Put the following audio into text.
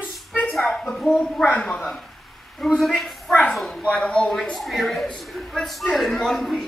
Spit out the poor grandmother, who was a bit frazzled by the whole experience, but still in one piece.